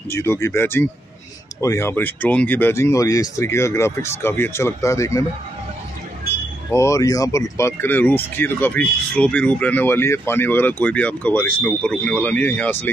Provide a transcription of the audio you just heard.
जीतो की बैजिंग और यहाँ पर स्ट्रॉन्ग की बैजिंग, और ये इस तरीके का ग्राफिक्स काफ़ी अच्छा लगता है देखने में। और यहाँ पर बात करें रूफ की तो काफ़ी स्लोपी रूफ रहने वाली है, पानी वगैरह कोई भी आपका बारिश में ऊपर रुकने वाला नहीं है। यहाँ से।